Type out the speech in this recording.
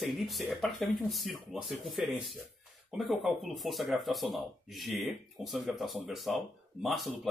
Elipse é praticamente um círculo, uma circunferência. Como é que eu calculo força gravitacional? G, constante de gravitação universal, massa do planeta.